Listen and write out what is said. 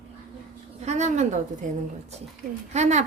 하나만 넣어도 되는 거지. 하나.